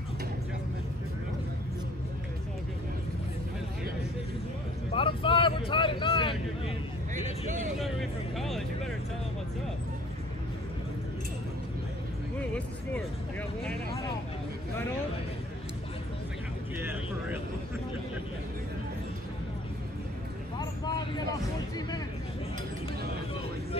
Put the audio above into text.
Bottom five, we're tied at 9. Hey, you remember me from college. You better tell them what's up. Blue, what's the score? You got one? 9 all? Yeah, for real. Bottom five, we got about 14 minutes.